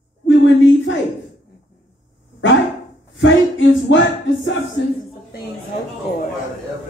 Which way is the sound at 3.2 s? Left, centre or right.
Left.